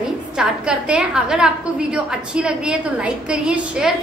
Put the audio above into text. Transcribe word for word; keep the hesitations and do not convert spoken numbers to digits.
Start करते हैं। अगर आपको वीडियो अच्छी लग रही है तो लाइक करिए, शेयर।